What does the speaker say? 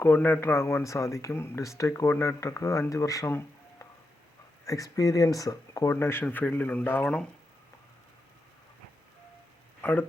Coordinator ആകുവാൻ സാധിക്കും. District കോർഡിനേറ്റർക്ക് 5 വർഷം എക്സ്പീരിയൻസ് കോർഡിനേഷൻ ഫീൽഡിൽ ഉണ്ടാവണം. അടുത്ത.